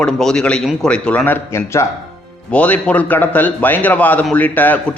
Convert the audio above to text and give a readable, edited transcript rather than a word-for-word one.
பகுதிகளையும் குறைத்துள்ளனர் என்றார். போதைப்பொருள் கடத்தல், பயங்கரவாதம் உள்ளிட்ட